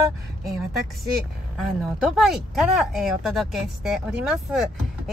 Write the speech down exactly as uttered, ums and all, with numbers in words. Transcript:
えー、私あのドバイから、えー、お届けしております。